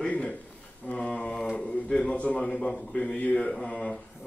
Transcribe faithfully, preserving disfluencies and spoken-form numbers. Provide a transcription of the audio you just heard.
України, е, де Національний банк України є е,